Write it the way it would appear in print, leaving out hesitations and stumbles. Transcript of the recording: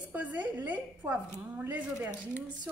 Disposez les poivrons, les aubergines sur